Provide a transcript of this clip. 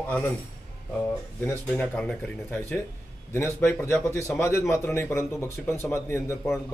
આનંદ દિનેશભાઈના કારણે કરીને થાય છે. દિનેશભાઈ પ્રજાપતિ સમાજ જ માત્ર નહીં, પરંતુ બક્ષીપંચ સમાજની અંદર પણ.